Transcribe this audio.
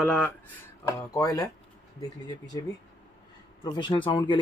वाला कॉयल है, देख लीजिए पीछे भी प्रोफेशनल साउंड के लिए।